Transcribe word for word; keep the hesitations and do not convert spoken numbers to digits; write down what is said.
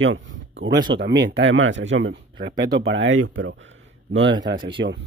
Grueso también, está de más en la selección. Respeto para ellos, pero no deben estar en la selección.